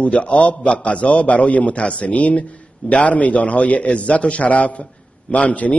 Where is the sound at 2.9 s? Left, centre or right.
Left.